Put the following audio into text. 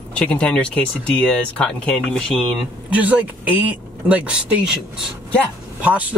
Chicken tenders, quesadillas, cotton candy machine. Just like 8 like stations. Yeah. Pasta.